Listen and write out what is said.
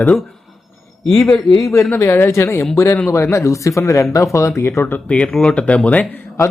ഈ വരുന്ന വ്യാഴാഴ്ചയാണ് എമ്പുരാൻ എന്ന് പറയുന്ന ലൂസിഫറിന്റെ രണ്ടാം ഭാഗം തിയേറ്ററിലോട്ട് എത്താൻ പോകുന്നത്. അത്.